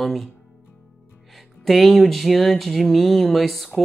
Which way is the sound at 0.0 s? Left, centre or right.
Centre.